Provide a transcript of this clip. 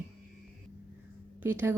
পিঠা।